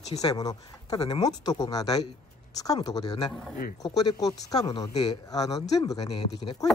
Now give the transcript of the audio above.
小さいもの。ただね、持つとこが掴むとこだよね。うん。ここでこう掴むので、全部がね、できない。これ。